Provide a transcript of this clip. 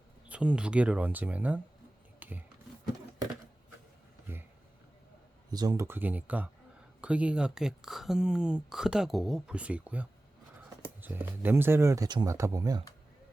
손 두 개를 얹으면은 이렇게 이 정도 크기니까 크기가 꽤 크다고 볼 수 있고요. 이제 냄새를 대충 맡아보면.